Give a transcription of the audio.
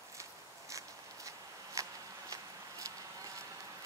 (no speech)